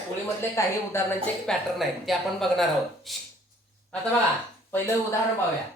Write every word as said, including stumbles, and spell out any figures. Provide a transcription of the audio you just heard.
ओळीमधले काही उदाहरणांचे एक पॅटर्न आहे, ते आपण बघणार आहोत. आता बघा, पहिलं उदाहरण पाहूया.